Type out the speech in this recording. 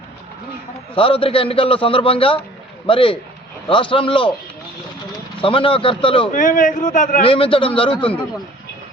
సార్వత్రిక ఎన్నికల్లో సందర్భంగా మరి రాష్ట్రంలో సమన్వయకర్తలు నియమించడం జరుగుతుంది.